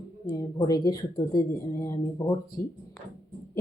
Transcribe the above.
ভরে যে সুতোতে আমি ভরছি।